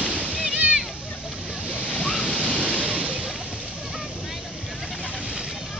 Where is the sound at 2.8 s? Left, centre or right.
Right.